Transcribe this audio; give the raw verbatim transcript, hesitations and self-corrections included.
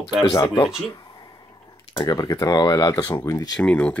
Per Esatto. seguirci. Anche perché tra una roba e l'altra sono quindici minuti.